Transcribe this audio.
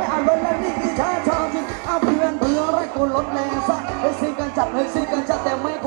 อร่อยและนี่คือชาชาจริงเอาเพื่อนเพื่อไรกูลดแรงซะเฮ้ยซีกันจัดเฮ้ยซีกันจัดแต่ไม่